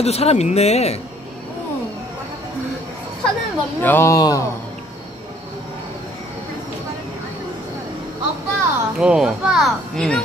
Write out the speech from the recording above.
도 사람 있네. 응. 사람 몇 명 야. 있어. 아빠. 어. 아빠. 응.